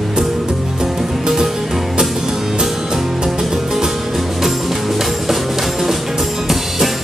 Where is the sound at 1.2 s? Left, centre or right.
Centre.